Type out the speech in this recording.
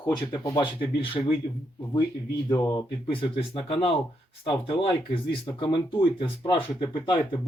Хочете побачити більше відео, підписуйтесь на канал, ставте лайки, звісно, коментуйте, спрашуйте, питайте.